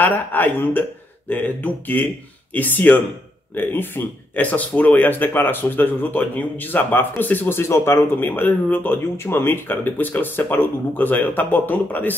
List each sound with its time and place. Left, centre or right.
0.0 s speech: left